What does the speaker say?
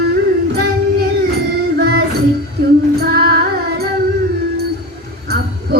തന്നിൽ വസിക്കും കാലം. അപ്പോ.